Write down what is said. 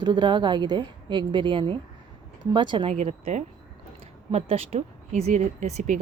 ಉದುರುದ್ರಾಗಿದೆ egg biryani, ತುಂಬ ಚೆನ್ನಾಗಿರುತ್ತೆ. ಮತ್ತಷ್ಟು ಈಸಿ ರೆಸಿಪಿ.